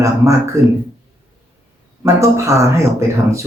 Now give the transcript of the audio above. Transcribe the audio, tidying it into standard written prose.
ลังมากขึ้น มันก็พาให้เราไปทำชั่